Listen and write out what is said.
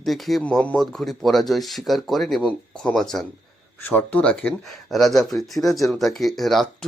দেখে মোহাম্মদ ঘুরি পরাজয় স্বীকার করেন এবং ক্ষমা চান। শর্ত রাখেন রাজা পৃথ্বীরাজ যেন তাকে রাতটুকু।